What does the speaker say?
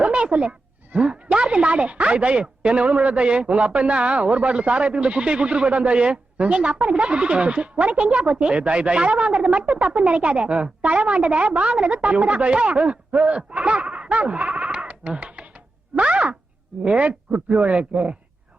உண்மையை சொல்லு, யாருக்கு இந்த ஆடு? தாய் தாயே, என்ன ஒண்ணும் இல்ல தாயே. உங்க அப்பா என்ன ஒரு பாட்டில் சாராயத்துக்கு இந்த குட்டியை கொடுத்துட்டு போயிட்டான் தாயே. எங்க அப்பனுக்கு தான் புத்தி கெட்டு போச்சு, உனக்கு எங்கேயா போச்சு? தாய் தாய், களை வாங்குறது மட்டும் தப்புன்னு நினைக்காத, களை வாண்டத வாங்குனது தப்பு தான். வா வா. ஏ குத்து விளக்கு.